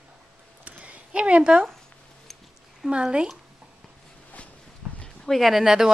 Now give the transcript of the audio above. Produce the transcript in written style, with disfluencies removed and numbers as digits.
Hey, Rambo. Molly. We got another one.